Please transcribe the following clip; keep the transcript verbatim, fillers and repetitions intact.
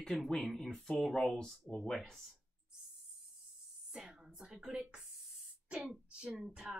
You can win in four rolls or less. Sounds like a good extension.